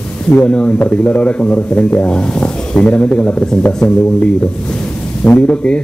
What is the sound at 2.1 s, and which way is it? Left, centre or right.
Speech, centre.